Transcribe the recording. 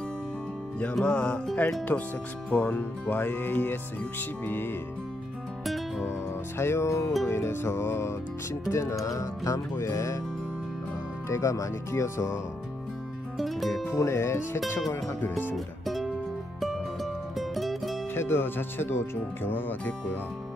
야마하 알토 색소폰 YAS 60이 사용으로 인해서 침대나 담보에 때가 많이 끼어서 이게 분해 세척을 하기로 했습니다. 패드 자체도 좀 경화가 됐고요.